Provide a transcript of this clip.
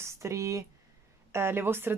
Le vostre.